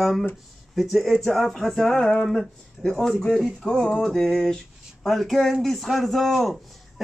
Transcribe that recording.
וצאצאיו חתם באות ברית קודש. על כן בשכר זו.